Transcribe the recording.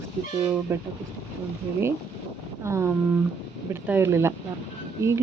ಕುಸ್ದಿತ್ತು, ಬೆಟ್ಟ ಕುಸ್ದಿತ್ತು ಅಂಥೇಳಿ ಬಿಡ್ತಾ ಇರಲಿಲ್ಲ. ಈಗಲೂ.